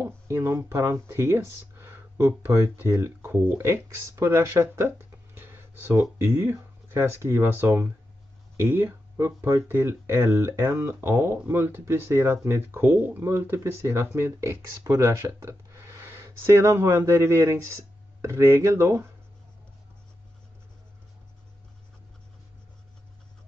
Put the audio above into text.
Inom parentes upphöjt till kx på det här sättet. Så y kan jag skriva som e upphöjt till lna multiplicerat med k multiplicerat med x på det här sättet. Sedan har jag en deriveringsregel då.